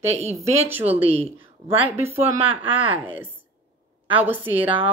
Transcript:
That eventually, right before my eyes, I will see it all.